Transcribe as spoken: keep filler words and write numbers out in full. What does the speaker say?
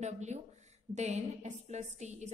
W, then S plus T is.